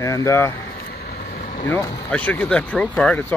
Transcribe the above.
And, you know, I should get that pro card. It's